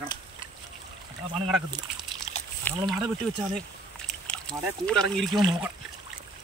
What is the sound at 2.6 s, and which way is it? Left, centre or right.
Speech, centre.